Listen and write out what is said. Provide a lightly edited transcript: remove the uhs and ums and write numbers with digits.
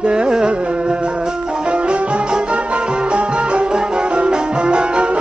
(no speech)